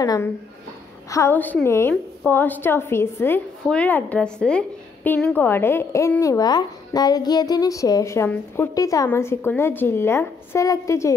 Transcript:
House name, post office, full address, pincode എന്നിവ നൽകിയതിന് ശേഷം കുട്ടി താമസിക്കുന്ന ജില്ല സെലക്ട് ചെയ്യുക.